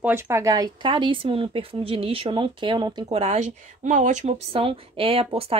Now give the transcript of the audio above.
Pode pagar aí caríssimo num perfume de nicho, ou não quer, ou não tem coragem. Uma ótima opção é apostar.